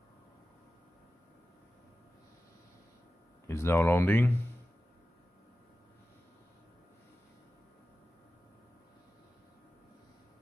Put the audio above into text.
It's downloading.